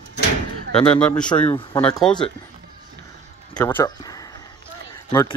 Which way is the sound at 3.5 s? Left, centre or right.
Centre.